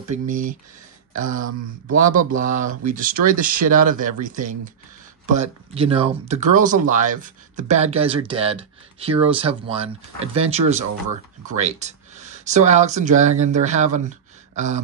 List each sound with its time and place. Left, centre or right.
0.1 s speech: right
1.1 s speech: right
2.7 s speech: right